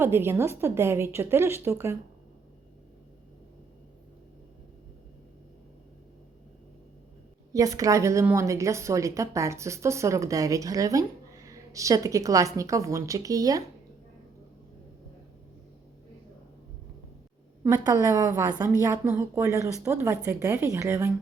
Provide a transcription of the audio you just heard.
99, 4 штуки. Яскраві лимони для солі та перцю 149 гривень. Ще такі класні кавунчики є. Металева ваза м'ятного кольору 129 гривень.